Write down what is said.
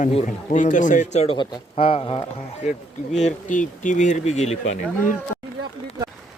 पूर्ण ती कसं आहे, चढ होता. हा हा हा ते विहीर, ती ती विहीर बी गेली पाण्यात.